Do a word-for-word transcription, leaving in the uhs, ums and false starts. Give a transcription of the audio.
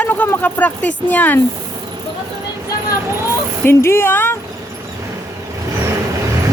Paano ka makapractice niyan? Baka tumemplang ako. Hindi ah.